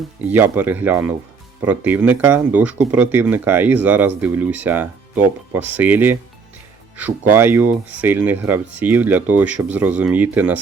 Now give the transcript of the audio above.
Я переглянув противника, дошку противника і зараз дивлюся топ по силі. Шукаю сильних гравців для того, щоб зрозуміти, наскільки.